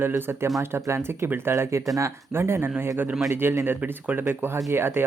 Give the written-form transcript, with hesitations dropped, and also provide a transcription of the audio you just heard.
ಸತ್ಯ master plan ಸಿಕ್ಕಿ ಬೀಳ್ತಾಳ ಕೀರ್ತನ. ಗಂಡನನ್ನು ಹೇಗಾದರೂ ಮಾಡಿ ಜೈಲಿನಿಂದ ಬಿಡಿಸಿಕೊಳ್ಳಬೇಕು. ಹಾಗೆಯೇ ಆತ.